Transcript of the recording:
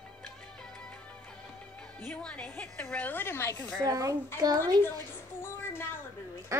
You want to hit the road in my convertible? So I'm going. I want to go explore Malibu with you.